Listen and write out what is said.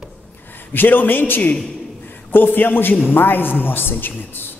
Geralmente, confiamos demais nos nossos sentimentos.